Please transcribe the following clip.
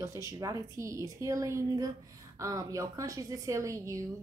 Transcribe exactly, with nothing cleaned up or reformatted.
Your sexuality is healing. Um, your conscience is healing you.